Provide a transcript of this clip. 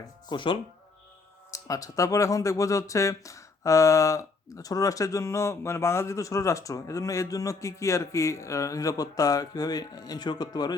কৌশল। আচ্ছা, তারপর এখন দেখবো যে হচ্ছে ছোটো রাষ্ট্রের জন্য, মানে বাংলাদেশ যেহেতু ছোটো রাষ্ট্র, এজন্য এর জন্য কী কী আর কি নিরাপত্তা কীভাবে এনশিওর করতে পারবে।